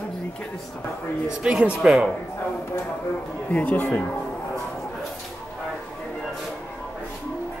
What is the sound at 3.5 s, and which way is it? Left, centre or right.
Speech, left.